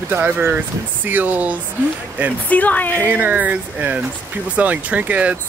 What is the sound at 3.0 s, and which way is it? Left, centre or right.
Speech, right.